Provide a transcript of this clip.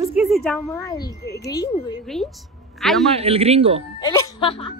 Es que se llama el Grinch. Se llama el gringo.